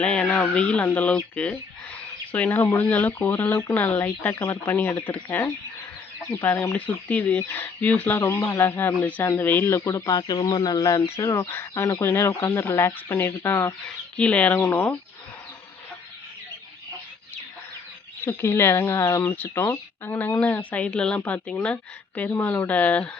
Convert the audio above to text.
ஏன்னா வெயில் அந்தளவுக்கு. ஸோ என்னால் முடிஞ்ச அளவுக்கு ஓரளவுக்கு நான் லைட்டாக கவர் பண்ணி எடுத்திருக்கேன். பாருங்கள், அப்படி சுற்றி இது வியூஸ்லாம் ரொம்ப அழகாக இருந்துச்சு. அந்த வெயிலில் கூட பார்க்க ரொம்ப நல்லா இருந்துச்சு. அங்கே கொஞ்ச நேரம் உட்காந்து ரிலாக்ஸ் பண்ணிட்டு தான் கீழே இறங்குனோம். ஸோ கீழே இறங்க ஆரம்பிச்சிட்டோம். அங்கனங்கன சைட்லலாம் பார்த்தீங்கன்னா பெருமாளோட.